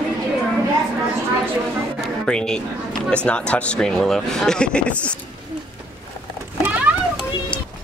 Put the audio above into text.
Pretty neat. It's not touchscreen, Willow.